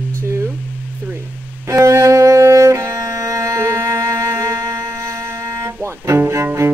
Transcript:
2, 3. 2, 3, 1.